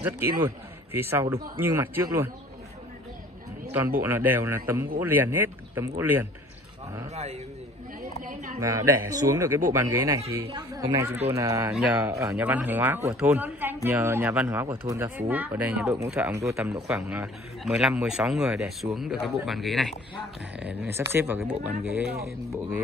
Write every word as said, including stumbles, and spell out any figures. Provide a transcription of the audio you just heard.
Rất kỹ luôn, phía sau đục như mặt trước luôn. Toàn bộ là đều là tấm gỗ liền hết, tấm gỗ liền. Đó. Và để xuống được cái bộ bàn ghế này thì hôm nay chúng tôi là nhờ ở nhà văn hóa của thôn, nhờ nhà văn hóa của thôn Gia Phú. Ở đây nhà đội ngũ thợ chúng tôi tầm độ khoảng mười lăm mười sáu người để xuống được cái bộ bàn ghế này, để sắp xếp vào cái bộ bàn ghế, bộ ghế.